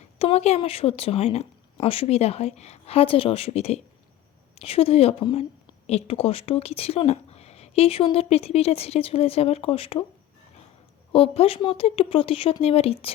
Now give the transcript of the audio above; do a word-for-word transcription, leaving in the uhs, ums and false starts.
তোমাকে আমার সহ্য হয় না, অসুবিধা হয়, হাজার অসুবিধে, শুধুই অপমান। একটু কষ্টও কি ছিল না এই সুন্দর পৃথিবীটা ছেড়ে চলে যাবার কষ্ট? অভ্যাস মতো একটু প্রতিশোধ নেবার ইচ্ছে।